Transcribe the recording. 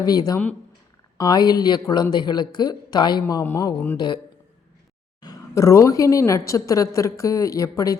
ஆயில்ய குழந்தைகளுக்கு தாய்மாமா உண்டு. ரோஹிணி நட்சத்திரத்திற்கு எப்படி